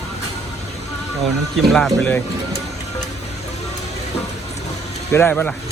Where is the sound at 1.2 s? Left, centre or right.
Centre.